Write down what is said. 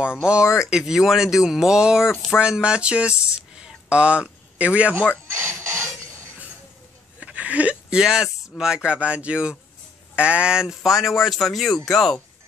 More. If you want to do more friend matches, if we have more. Yes, Minecraft Andrew. And final words from you. Go.